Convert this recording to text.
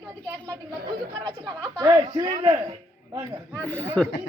வந்து கேட்க மாட்டீங்களா? தூக்கி உட்கார வச்சுக்கலாம் வாப்பா. ஏய் சிலிண்டர் வாங்க.